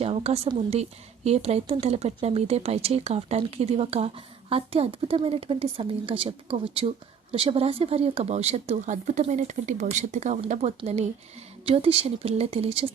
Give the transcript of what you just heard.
అవకాశం ఉంది. ఏ ప్రయత్నం తలపెట్టినా మీదే పైచేయి కావటానికి ఇది ఒక అత్యద్భుతమైనటువంటి సమయంగా చెప్పుకోవచ్చు. వృషభ రాశి వారి యొక్క భవిష్యత్తు అద్భుతమైనటువంటి భవిష్యత్తుగా ఉండబోతుందని జ్యోతిష్య నిపుణులే తెలియజేస్తున్నారు.